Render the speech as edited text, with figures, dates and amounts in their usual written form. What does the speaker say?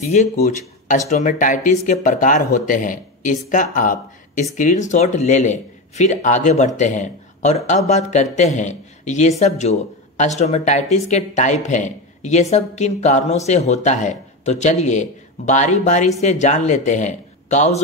ये कुछ स्टोमेटाइटिस के प्रकार होते हैं, इसका आप स्क्रीनशॉट ले लें। फिर आगे बढ़ते हैं और अब बात करते हैं ये सब जो स्टोमेटाइटिस के टाइप हैं ये सब किन कारणों से होता है। तो चलिए बारी बारी से जान लेते हैं। कॉज।